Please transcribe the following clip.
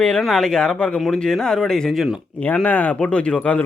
நாளைக்கு அரைப்பறக்க முடிஞ்சதுன்னா அறுவடை செஞ்சிடணும். ஏன்னா போட்டு வச்சுட்டு உட்காந்து.